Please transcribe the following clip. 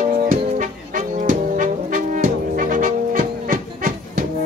(no speech)